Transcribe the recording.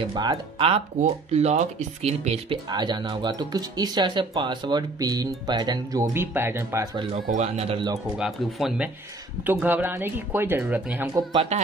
के बाद आपको lock screen page पे आ जाना होगा। तो कुछ इस तरह से password, pin, pattern, जो भी pattern password lock होगा, अनदर लॉक होगा आपके फ़ोन में, तो घबराने की कोई ज़रूरत नहीं। हमको पता है।